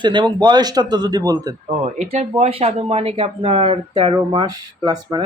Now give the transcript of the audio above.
এবং বয়সটা তো যদি বলতেন। ও, এটার বয়স আনুমানিক আপনার 13 মাস প্লাস মাইনাস।